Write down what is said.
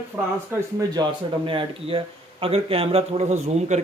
France का इसमें jar set हमने ऐड किया है। अगर कैमरा थोड़ा सा जूम करके।